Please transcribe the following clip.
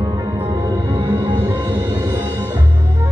(no speech)